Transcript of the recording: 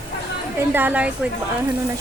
$10 quick, ano na.